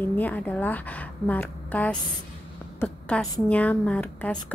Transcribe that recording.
Ini adalah markas bekasnya markas.